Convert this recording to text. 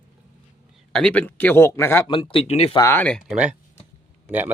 อันนี้เป็นเกียร์6นะครับ มันติดอยู่ในฝาเนี่ยเห็นไหม เนี่ย